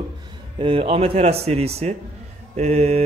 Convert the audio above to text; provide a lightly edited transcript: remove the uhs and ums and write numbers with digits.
Amaterasu serisi.